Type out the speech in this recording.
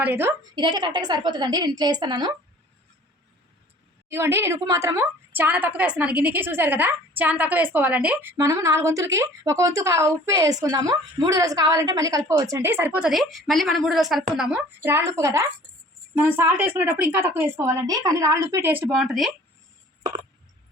పర్వాలేదు, ఇదైతే కరెక్ట్గా సరిపోతుందండి. నేను ఇట్లా వేస్తున్నాను. ఇదిగోండి, నేను ఉప్పు మాత్రము చాలా తక్కువ వేస్తున్నాను గిన్నెకి. చూసారు కదా, చాలా తక్కువ వేసుకోవాలండి. మనము 4 వంతులకి ఒక వంతు ఉప్పు వేసుకుందాము. 3 రోజు కావాలంటే మళ్ళీ కలుపుకోవచ్చండి, సరిపోతుంది. మళ్ళీ మనం 3 రోజు కలుపుకుందాము. రాళ్ళు ఉప్పు కదా, మనం సాల్ట్ వేసుకునేటప్పుడు ఇంకా తక్కువ వేసుకోవాలండి, కానీ రాళ్ళు ఉప్పు టేస్ట్ బాగుంటుంది.